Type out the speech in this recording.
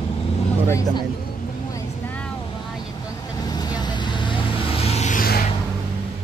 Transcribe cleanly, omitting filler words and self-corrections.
Cómo está de Correctamente. salud, cómo está, o ay, entonces tenemos que ir a ver todo eso.